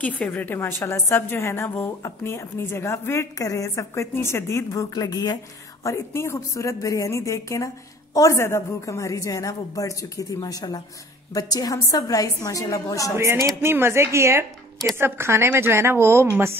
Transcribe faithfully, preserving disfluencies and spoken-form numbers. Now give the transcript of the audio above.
की फेवरेट है माशाल्लाह। सब जो है ना वो अपनी अपनी जगह वेट कर रहे हैं, सबको इतनी शदीद भूख लगी है और इतनी खूबसूरत बिरयानी देख के ना और ज्यादा भूख हमारी जो है ना वो बढ़ चुकी थी माशाल्लाह। बच्चे हम सब राइस माशाल्लाह बहुत शौक। बिरयानी इतनी मजे की है कि सब खाने में जो है ना वो मस्त।